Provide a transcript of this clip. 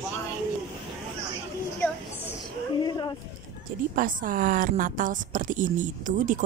Jadi pasar Natal seperti ini itu di